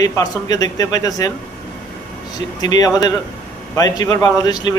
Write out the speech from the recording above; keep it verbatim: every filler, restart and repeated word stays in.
এই পার্সনকে দেখতে পাইতেছেন, তিনি আমাদের বাইট রিভার বাংলাদেশ limited.